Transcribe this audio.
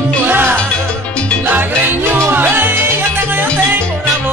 La greñúa. Yo tengo una.